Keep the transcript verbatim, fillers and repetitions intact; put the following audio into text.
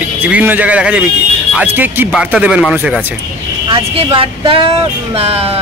বিভিন্ন জায়গায় দেখা যাবে কি, আজকে কি বার্তা দেবেন মানুষের কাছে? আজকে বার্তা।